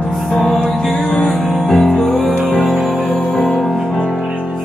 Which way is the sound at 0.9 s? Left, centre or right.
Left.